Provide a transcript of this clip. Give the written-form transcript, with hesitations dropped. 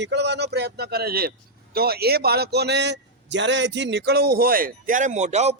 નીકળવાનો પ્રયત્ન કરે છે, તો એ બાળકોને જ્યારે અહીંથી નીકળવું હોય ત્યારે મોઢા.